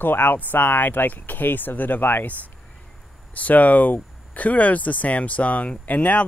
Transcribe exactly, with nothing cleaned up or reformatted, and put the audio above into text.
Outside like case of the device. So kudos to Samsung. And now